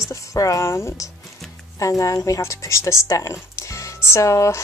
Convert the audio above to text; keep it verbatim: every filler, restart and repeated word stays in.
The front, and then we have to push this down. So.